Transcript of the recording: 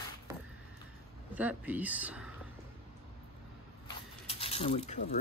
that piece and we cover